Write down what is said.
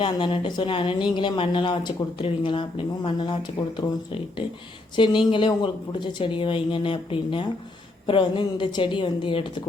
அந்த அண்ணன்ட்ட சொன்னேன், அண்ணன் நீங்களே மண்ணெல்லாம் வச்சு கொடுத்துருவீங்களா அப்படிங்கும். மண்ணெல்லாம் வச்சு கொடுத்துருவோம்னு சொல்லிட்டு, சரி நீங்களே உங்களுக்கு பிடிச்ச செடியை வைங்கண்ணே அப்படின்னு. அப்புறம் வந்து இந்த செடி வந்து எடுத்து.